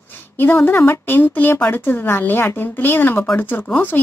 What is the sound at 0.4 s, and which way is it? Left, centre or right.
A woman's voice, left.